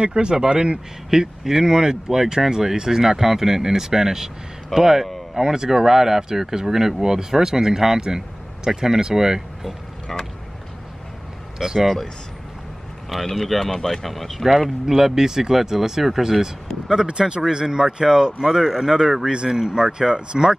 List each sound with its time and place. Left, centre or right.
0.0 s speech: right
10.1 s speech: centre
11.5 s speech: centre
13.1 s speech: centre